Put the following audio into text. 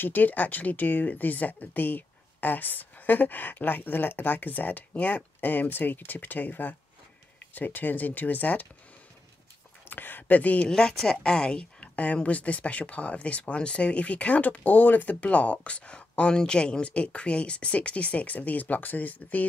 She did actually do the Z, the S, like a Z, yeah. So you could tip it over, so it turns into a Z. But the letter A was the special part of this one. So if you count up all of the blocks on James, it creates 66 of these blocks. So these